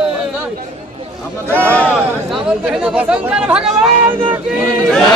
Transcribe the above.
सावन महीना में शंकर भगवान की।